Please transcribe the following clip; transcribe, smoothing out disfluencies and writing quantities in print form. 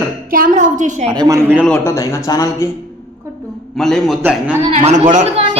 Camera off చేసి. అరే, మన వీడియోలు కొట్టొద్దా ఇంకా ఛానల్కి? కొట్టు. మళ్ళీ ఏం వద్దా ఇంకా మన గొడవ?